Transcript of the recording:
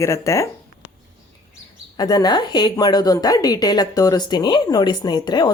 ಇರುತ್ತೆ. ಅದನ್ನು ಹೇಗೆ ಮಾಡೋದು ಅಂತ ಡೀಟೇಲಾಗಿ ತೋರಿಸ್ತೀನಿ ನೋಡಿ ಸ್ನೇಹಿತರೆ.